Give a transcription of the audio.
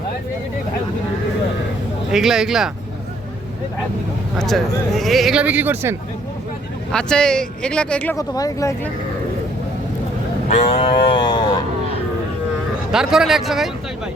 এগুলা এগুলা আচ্ছা, এগুলা বিক্রি করছেন? আচ্ছা, এগুলা এগুলা কত ভাই? এগুলা এগুলা দাঁড় করেন এক জায়গায়।